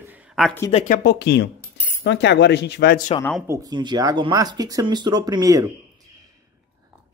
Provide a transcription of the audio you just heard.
Aqui daqui a pouquinho. Então aqui agora a gente vai adicionar um pouquinho de água. Mas por que que você não misturou primeiro?